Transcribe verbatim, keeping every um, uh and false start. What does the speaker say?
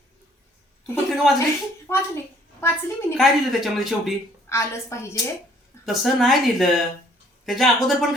तू पत्रिका वाचली? वाचली, वाचली मी. काय लिहिलं त्याच्यामध्ये शेवटी? आलंच पाहिजे. तसं नाही लिहिलं, त्याच्या अगोदर पण.